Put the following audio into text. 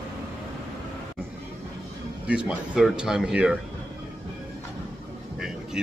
This is my third time here. And keep